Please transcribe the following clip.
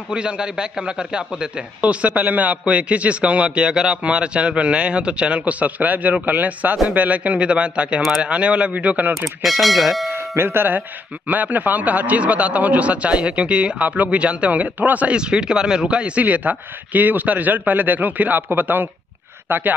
पूरी जानकारी back camera करके आपको देते हैं। तो उससे पहले मैं आपको एक ही चीज़ कहूँगा कि अगर आप हमारे चैनल पर नए हैं तो चैनल को सब्सक्राइब जरूर कर लें, साथ में बेल आइकन भी दबाएं ताकि हमारे आने वाला वीडियो का नोटिफिकेशन जो है मिलता रहे। मैं अपने फार्म का हर चीज़ बताता हूँ जो सच्चाई है, क्योंकि आप लोग भी जानते होंगे। थोड़ा सा इस फीड के बारे में रुका इसीलिए था कि उसका रिजल्ट पहले देख लूँ फिर आपको बताऊँ, ताकि।